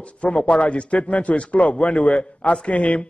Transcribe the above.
From Okwaraji's statement to his club when they were asking him